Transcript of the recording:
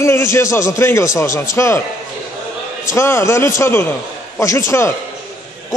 Özü şeyə salırsan, trengelə salırsan, çıxar. Çıxar, dəli çıxart oradan. Başını çıxar.